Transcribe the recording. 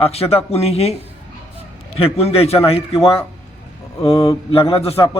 अक्षता कुणीही फेकून द्यायच्या नाहीत किंवा लग्नात जसं आपण.